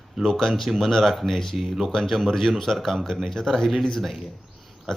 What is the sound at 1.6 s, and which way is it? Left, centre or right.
Speech, centre.